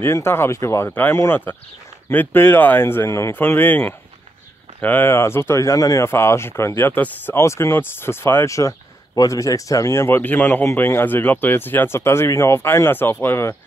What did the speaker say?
Jeden Tag habe ich gewartet, 3 Monate. Mit Bildereinsendungen, von wegen. Ja, sucht euch einen anderen, den ihr verarschen könnt. Ihr habt das ausgenutzt fürs Falsche, wollt mich exterminieren, wollt mich immer noch umbringen. Also ihr glaubt doch jetzt nicht ernsthaft, dass ich mich noch auf einlasse, auf eure